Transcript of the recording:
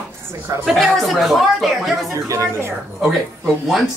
This is incredible. But there was a car there. There was a car there. Okay, but once.